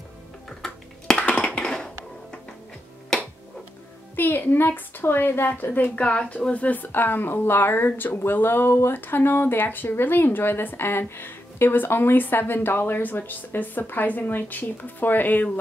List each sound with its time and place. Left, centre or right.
0.6 s a sound: centre
1.2 s tap: left
4.2 s a woman's voice: left
6.0 s a woman's voice: left